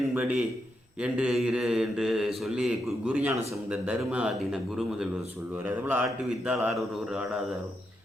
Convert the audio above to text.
படி என்று இரு என்று சொல்லி குருஞான சம்பந்தர் தரும ஆதீன குரு முதல்வர் சொல்வார். அதுபோல் ஆட்டுவித்தால் ஆறு ஒருவர் ஆடாதார்.